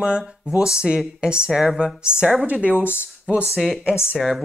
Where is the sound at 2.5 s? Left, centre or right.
Right.